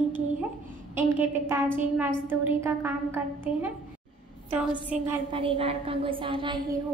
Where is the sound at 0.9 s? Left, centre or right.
Centre.